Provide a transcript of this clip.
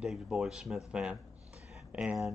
Davey Boy Smith fan. And